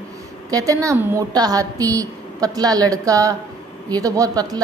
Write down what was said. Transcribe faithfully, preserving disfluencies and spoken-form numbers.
कहते हैं ना, मोटा हाथी पतला लड़का, ये तो बहुत पतला।